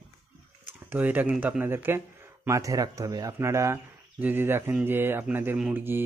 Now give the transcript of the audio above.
তো এটা কিন্তু আপনাদেরকে মাথায় রাখতে হবে। আপনারা যদি দেখেন যে আপনাদের মুরগি